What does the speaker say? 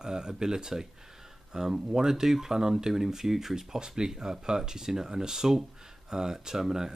ability. What I do plan on doing in future is possibly purchasing an assault Terminator.